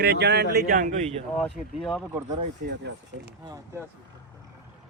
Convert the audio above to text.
انگریزاں نال اینڈلی جنگ ہوئی جدوں۔ آ شہیدی آ وی گردوارہ ایتھے آ اتہاسک۔ ہاں، اتہاسک۔